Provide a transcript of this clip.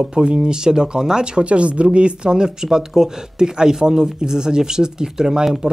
Powinniście dokonać, chociaż z drugiej strony w przypadku tych iPhone'ów i w zasadzie wszystkich, które mają port